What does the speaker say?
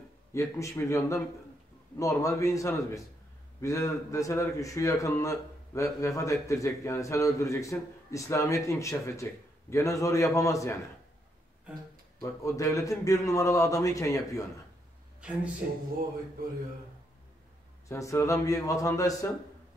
70 milyonda normal bir insanız biz. Bize de deseler ki şu yakınını vefat ettirecek, yani sen öldüreceksin, İslamiyet inkişaf edecek. Gene zor yapamaz yani. Evet. Bak o devletin bir numaralı adamıyken yapıyor onu. Kendisi. Allahu Ekber ya. Sen sıradan bir vatandaşsın.